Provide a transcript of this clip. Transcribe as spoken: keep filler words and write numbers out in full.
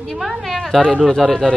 Di mana ya? Cari dulu, cari, cari.